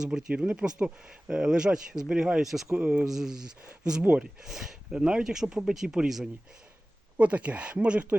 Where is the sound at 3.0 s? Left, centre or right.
Centre.